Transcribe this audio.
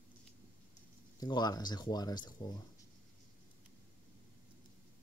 Tengo ganas de jugar a este juego.